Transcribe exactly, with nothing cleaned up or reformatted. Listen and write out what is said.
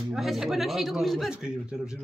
واحد حبونا نحيدوك من البرد. تكيف.